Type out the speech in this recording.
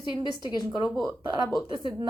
Investigation করো, তারা বলতেছে।